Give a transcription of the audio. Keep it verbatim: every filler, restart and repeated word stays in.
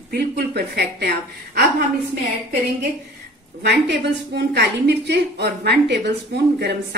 बिल्कुल परफेक्ट है आप। अब हम इसमें ऐड करेंगे one table spoon काली मिर्चें और one table spoon गरम।